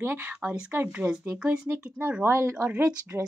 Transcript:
हैं। और इसका ड्रेस देखो, इसने कितना रॉयल और रिच ड्रेस।